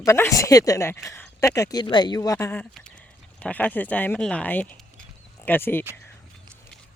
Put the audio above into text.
ป้านางสิเฮ็ดจั่งใด แต่ก็คิดไว้อยู่ว่า ถ้าค่าใช้จ่ายมันหลาย ก็สิ